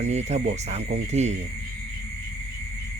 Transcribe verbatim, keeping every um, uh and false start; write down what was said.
นี้ถ้าบวกสามคงที่